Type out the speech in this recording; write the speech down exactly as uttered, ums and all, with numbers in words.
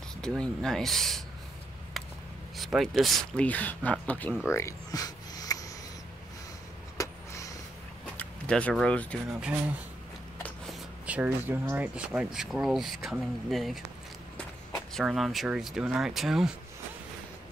It's doing nice. Despite this leaf not looking great. Desert Rose doing okay. Cherry's doing alright despite the squirrels coming to dig. Suriname Cherry's doing alright too.